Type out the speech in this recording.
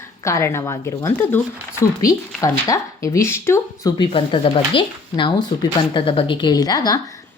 ಕಾರಣವಾಗಿರುವಂಥದ್ದು ಸೂಫಿ ಪಂಥ. ಇವಿಷ್ಟು ಸೂಫಿ ಪಂಥದ ಬಗ್ಗೆ. ನಾವು ಸೂಫಿ ಪಂಥದ ಬಗ್ಗೆ ಕೇಳಿದಾಗ.